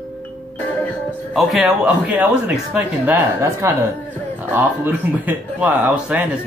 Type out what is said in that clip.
Okay, I wasn't expecting that. That's kind of off a little bit. Why I was saying this.